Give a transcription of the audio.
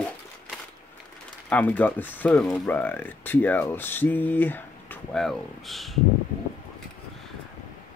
And we got the Thermalright TLC 12s.